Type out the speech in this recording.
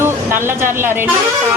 Nallajerla 2.